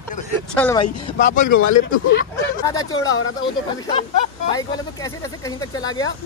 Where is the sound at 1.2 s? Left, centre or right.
Left.